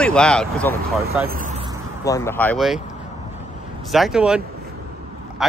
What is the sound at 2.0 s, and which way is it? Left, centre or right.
Speech, centre.